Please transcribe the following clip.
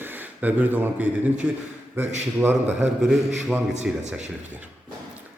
Və bir də onu qeyd edim ki, və işıqların da hər biri şlanq içi ilə çəkilibdir.